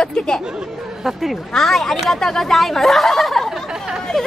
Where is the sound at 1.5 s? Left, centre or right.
Centre.